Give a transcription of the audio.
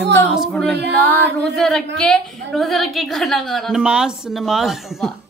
नमाज पढ़ने। अल्लाह, रोजे रख के खाना खाना। नमाज, नमाज।